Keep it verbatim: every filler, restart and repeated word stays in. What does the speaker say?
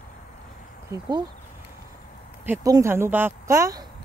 그리고 백봉 단호박과.